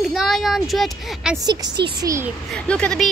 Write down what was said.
963. Look at the